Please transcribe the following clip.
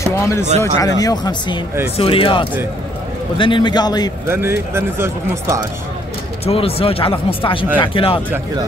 شوامل الزوج على 150. سوريات. وذني المقاليب. ذني الزوج ب 15. تور الزوج على 15 مكعكلات. مكعكلات.